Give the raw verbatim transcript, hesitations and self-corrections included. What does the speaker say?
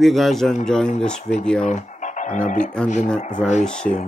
You guys are enjoying this video, and I'll be ending it very soon.